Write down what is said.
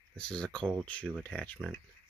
This is a cold shoe attachment.